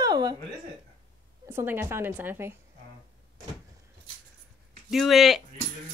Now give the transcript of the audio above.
What is it? Something I found in Santa Fe. Do it.